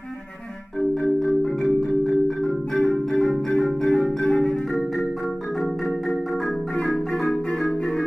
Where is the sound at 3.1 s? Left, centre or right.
Centre.